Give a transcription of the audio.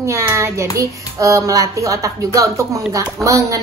Jadi melatih otak juga untuk mengenali.